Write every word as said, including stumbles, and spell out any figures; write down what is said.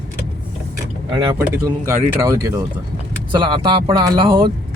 आणि आपण तिथून गाडी ट्रॅव्हल केलं होतं. चला, आता आपण आलो आहोत.